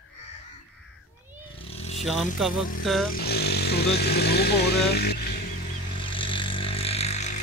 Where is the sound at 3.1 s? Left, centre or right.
Left.